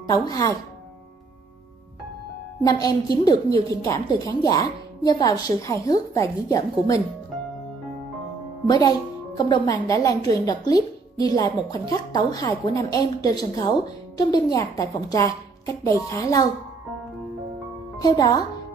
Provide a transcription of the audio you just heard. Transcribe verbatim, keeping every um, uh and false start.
Tấu hài. Nam Em chiếm được nhiều thiện cảm từ khán giả nhờ vào sự hài hước và dí dỏm của mình. Mới đây, cộng đồng mạng đã lan truyền đoạn clip ghi lại một khoảnh khắc tấu hài của Nam Em trên sân khấu trong đêm nhạc tại phòng trà cách đây khá lâu. Theo đó,